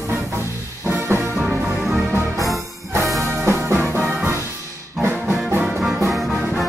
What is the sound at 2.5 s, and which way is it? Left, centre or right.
Music, right.